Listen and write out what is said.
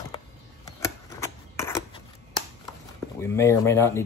We may or may not need